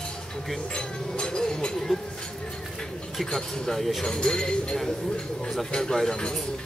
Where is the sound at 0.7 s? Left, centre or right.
Left.